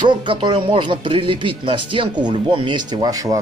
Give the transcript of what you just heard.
Который можно прилепить на стенку в любом месте вашего.